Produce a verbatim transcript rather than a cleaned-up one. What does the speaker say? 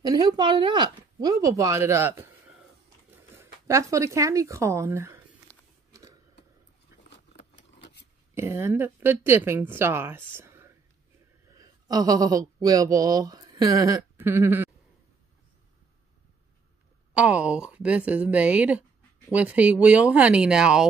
And who brought it up? Wilbur brought it up. That's for the candy corn. And the dipping sauce. Oh, Wilbur. Oh, this is made with real honey now.